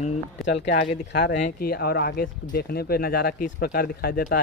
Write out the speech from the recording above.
चल के आगे दिखा रहे हैं कि और आगे देखने पे नज़ारा किस प्रकार दिखाई देता है।